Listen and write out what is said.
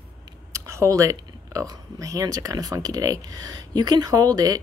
hold it. Oh, my hands are kind of funky today. You can hold it.